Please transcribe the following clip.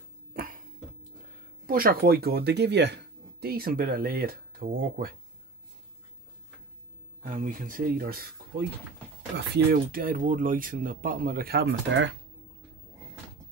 Bosch are quite good. They give you a decent bit of lead to work with. And we can see there's quite a few dead wood lice in the bottom of the cabinet there.